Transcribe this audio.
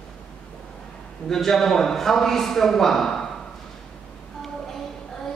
Good job, One. How do you spell one? O-N-E.